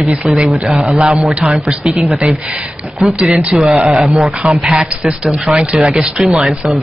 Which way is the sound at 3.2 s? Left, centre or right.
Right.